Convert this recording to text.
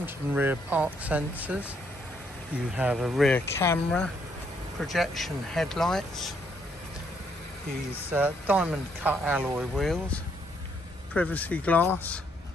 And rear park sensors. You have a rear camera, projection headlights, these diamond cut alloy wheels, privacy glass.